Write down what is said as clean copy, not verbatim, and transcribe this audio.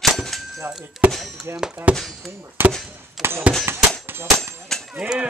Yeah, I jam it back in the chamber. Yeah.